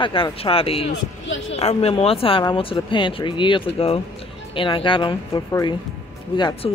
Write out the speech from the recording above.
I gotta try these. I remember one time I went to the pantry years ago and I got them for free. We got two.